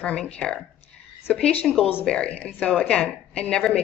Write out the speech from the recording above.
Care. So patient goals vary. And so again, I never make